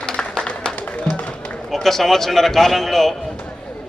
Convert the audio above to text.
ఒక సంవత్సరన్నర కాలంలో.